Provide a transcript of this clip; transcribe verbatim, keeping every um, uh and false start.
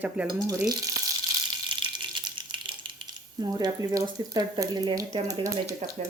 आपल्याला मोहरी. मोहरी आपली व्यवस्थित तडतडलेली आहे, त्यामध्ये घालायचे आपल्याला.